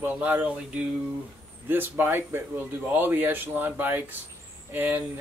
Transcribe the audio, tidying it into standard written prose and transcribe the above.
We'll not only do this bike, but we'll do all the Echelon bikes and